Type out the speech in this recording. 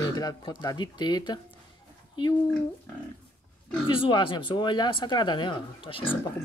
Pela quantidade de teta. E o visual, assim, a pessoa olhar se agradar, né? Ó, tô achando essa porca.